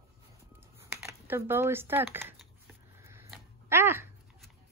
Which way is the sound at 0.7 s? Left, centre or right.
Centre.